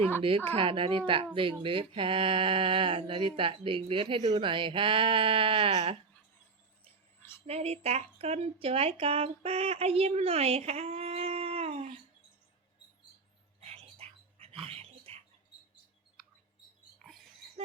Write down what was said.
ดึงดืดค่ะนาริตะดึงดืดค่ะ นาริตะดึงดืดให้ดูหน่อยค่ะ นาริตะก้นจ้วยกองป้าอายิ้มหน่อยค่ะ นาริตะนาริตะ